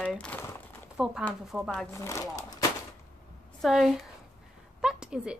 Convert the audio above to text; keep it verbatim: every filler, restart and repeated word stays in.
Four pounds for four bags isn't a lot. So that is it.